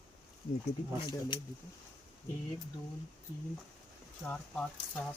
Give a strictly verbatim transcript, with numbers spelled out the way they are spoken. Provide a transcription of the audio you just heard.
हे किती टमाटे आले तिथे? एक, दोन, तीन, चार, पाच, सहा.